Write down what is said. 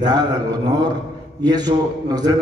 Al honor, y eso nos debe.